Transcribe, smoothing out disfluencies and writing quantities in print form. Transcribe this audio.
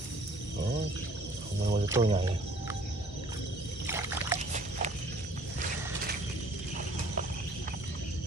Oh, mayuh betul nya.